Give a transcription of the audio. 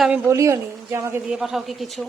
আমি বলিও নি যে আমাকে দিয়ে পাঠাও কি কিছু।